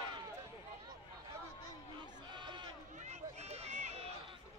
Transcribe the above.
Everything we do.